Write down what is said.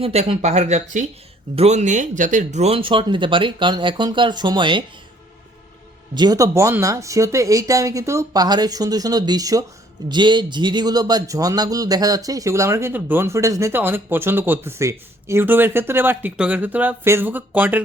কিন্তু এখন পাহাড়ে যাচ্ছি ড্রোন নিয়ে, যাতে ড্রোন শট নিতে পারি। কারণ এখনকার সময়ে যেহেতু বন্যা, সেহেতু এই টাইমে কিন্তু পাহাড়ের সুন্দর সুন্দর দৃশ্য, যে ঝিরিগুলো বা ঝর্ণাগুলো দেখা যাচ্ছে, সেগুলো আমরা কিন্তু ড্রোন ফুটেজ নিতে অনেক পছন্দ করতেছি ইউটিউবের ক্ষেত্রে বা টিকটকের ক্ষেত্রে বা ফেসবুকে কন্টেন্ট।